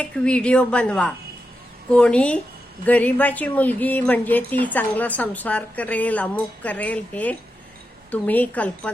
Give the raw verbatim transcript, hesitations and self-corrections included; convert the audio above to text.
एक व्हिडिओ बनवा. कोणी गरिबाची मुलगी म्हणजे ती चांगला संसार करेल, अमुक करेल, हे तुम्ही कल्पना.